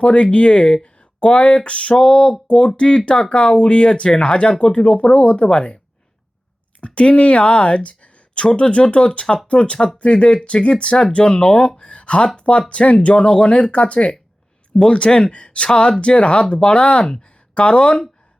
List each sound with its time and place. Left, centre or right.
0.0 s speech: left
2.0 s a sound: left
2.5 s speech: left
6.8 s speech: left
11.8 s a sound: left
12.4 s speech: left